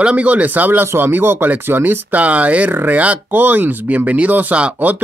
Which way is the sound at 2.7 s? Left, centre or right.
Right.